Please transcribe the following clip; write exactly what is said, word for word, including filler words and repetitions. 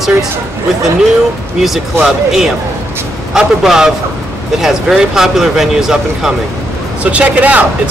Concerts with the new music club, A M P, up above, that has very popular venues up and coming. So check it out. It's